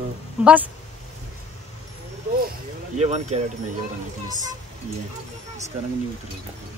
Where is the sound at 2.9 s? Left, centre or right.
Right.